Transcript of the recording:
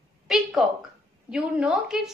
Peacock. You know kids.